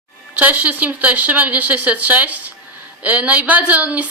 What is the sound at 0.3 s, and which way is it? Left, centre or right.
A woman's voice, right.